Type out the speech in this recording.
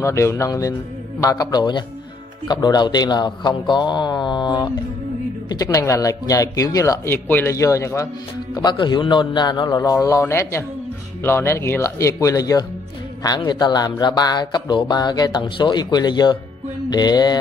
Nó đều nâng lên ba cấp độ nha. Cấp độ đầu tiên là không có cái chức năng là nhà kiểu như là equalizer nha các bác. Các bác cứ hiểu nôn na nó là lo nét nha. Lo nét nghĩa là equalizer. Hãng người ta làm ra ba cấp độ, ba cái tần số equalizer để.